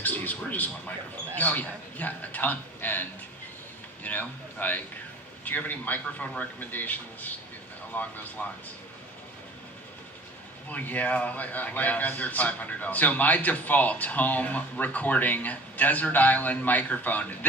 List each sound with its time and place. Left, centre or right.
0.0 s a man's voice: left
10.7 s a man's voice: left